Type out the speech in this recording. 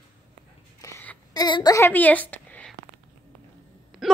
This is the heaviest.